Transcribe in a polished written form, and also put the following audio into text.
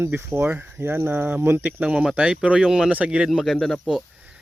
Before, yan, na muntik nang mamatay. Pero yung mga nasa gilid maganda na po.